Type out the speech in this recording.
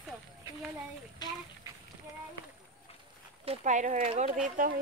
Y yo le dije, Qué pairo se ve gordito.